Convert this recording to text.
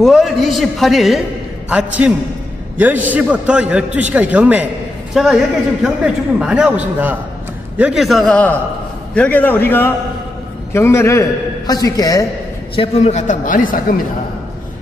9월 28일 아침 10시부터 12시까지 경매. 제가 여기 지금 경매 준비 많이 하고 있습니다. 여기에다가 우리가 경매를 할 수 있게 제품을 갖다 많이 쌀 겁니다.